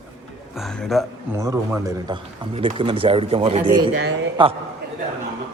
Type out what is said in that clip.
ഇവിടെ മൂന്ന് റൂമുണ്ടായിരുന്നു കേട്ടോ. അമ്മ എടുക്കുന്നുണ്ട്, ചായ കുടിക്കാൻ റെഡി ആയിട്ട്. ആ.